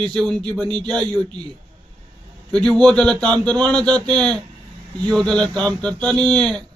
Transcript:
से उनकी बनी क्या ही होती है, क्योंकि वो गलत काम करवाना चाहते हैं, ये गलत काम करता नहीं है।